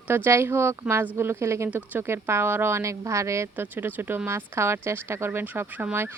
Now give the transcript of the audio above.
তো যাই হোক, মাছগুলো খেলে কিন্তু চোখের পাওয়ারও অনেক বাড়ে। তো ছোটো ছোটো মাছ খাওয়ার চেষ্টা করবেন সব সময়।